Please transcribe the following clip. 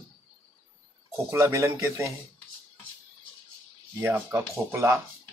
खोखला बेलन कहते हैं। ये आपका खोखला।